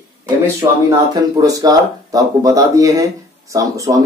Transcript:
MS Swaminathan पुरस्कार तो आपको बता दिए हैं, स्वामी।